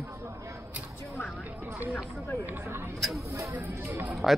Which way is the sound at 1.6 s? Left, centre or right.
Right.